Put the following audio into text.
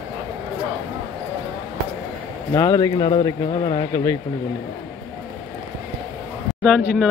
4:30க்கு நடந்திருக்குன்னா தான் நாட்கள் வெயிட் பண்ணி கொண்டு தான் சின்ன.